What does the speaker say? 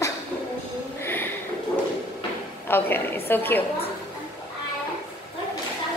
Okay, it's so cute.